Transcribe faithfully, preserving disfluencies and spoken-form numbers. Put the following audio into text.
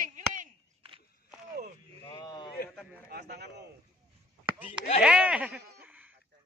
Awas tanganmu. Eh.